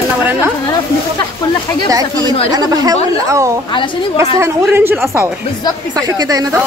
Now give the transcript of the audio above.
ورانا. عشان نعرف نفتح كل حاجة. ده أكيد أنا بحاول علشان يبقوا بس هنقول range الأسعار. بالظبط. صح كده يا ندى؟